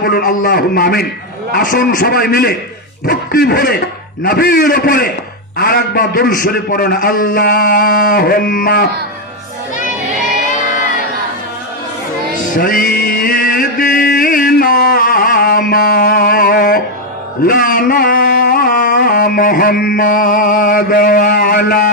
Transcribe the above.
বলুন আল্লাহুম্মা আমিন। আসুন সবাই মিলে ভক্তি ভরে নবীর ওপরে আর একবার দরুদ শরীফ পড়ুন, আল্লাহুম্মা সাইয়্যিদিনা মাওলানা মুহাম্মদ ওয়া আলা।